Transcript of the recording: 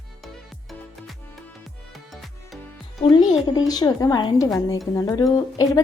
ഉള്ളി ഏകദേശമൊക്കെ വഴണ്ടി വന്നേക്കുന്നുണ്ട്. ഒരു